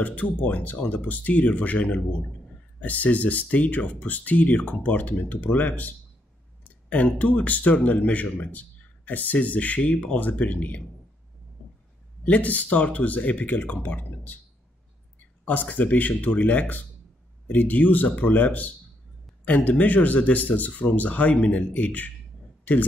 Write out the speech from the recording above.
2 points on the posterior vaginal wall assess the stage of posterior compartment prolapse, and two external measurements assess the shape of the perineum. Let us start with the apical compartment. Ask the patient to relax, reduce the prolapse, and measure the distance from the hymenal edge till